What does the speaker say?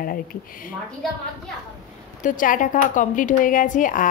আর কি। তো চাটা খাওয়া কমপ্লিট হয়ে গেছে।